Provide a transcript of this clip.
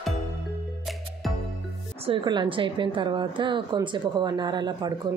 So ఇక్కడ lunch అయిపోయిన తర్వాత కొంతసేపు ఒక 1 అవర్ అలా పడుకొని.